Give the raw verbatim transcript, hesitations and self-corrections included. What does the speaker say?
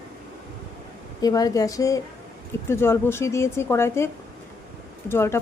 এবার গ্যাসে একটু জল বসিয়ে দিয়েছি কড়াইতে। জলটা।